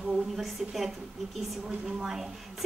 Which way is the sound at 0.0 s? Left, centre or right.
Centre.